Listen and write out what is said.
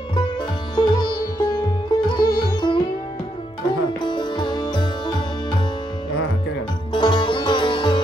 Aha. Aha, carry on.